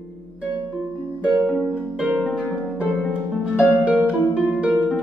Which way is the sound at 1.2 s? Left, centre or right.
Centre.